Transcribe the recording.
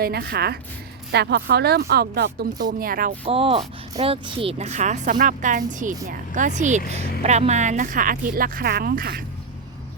นะคะ แต่พอเขาเริ่มออกดอกตุมๆเนี่ยเราก็เลิกฉีดนะคะสำหรับการฉีดเนี่ยก็ฉีดประมาณนะคะอาทิตย์ละครั้งค่ะ